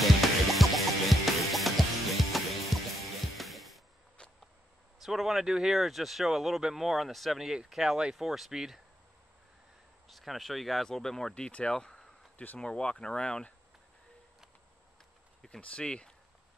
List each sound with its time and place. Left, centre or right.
0.0 s music: centre
4.2 s a sound: centre
5.0 s speech: centre
10.0 s speech: centre
15.4 s speech: centre